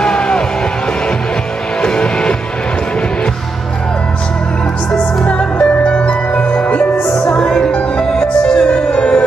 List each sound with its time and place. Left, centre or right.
0.0 s music: left
1.8 s music: left
4.9 s music: centre